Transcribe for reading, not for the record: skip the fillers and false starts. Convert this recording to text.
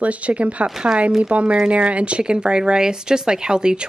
Chicken pot pie, meatball marinara, and chicken fried rice. Just like healthy